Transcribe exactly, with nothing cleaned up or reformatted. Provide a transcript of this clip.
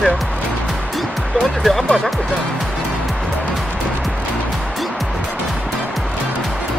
또 앉으세요. 아빠가 잡고 있잖아.